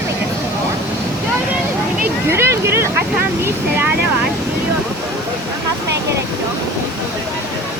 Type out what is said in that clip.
Gördüğünüz gibi gürül gürül akan bir şelale var. Görüyorsunuz. Anlatmaya gerek yok.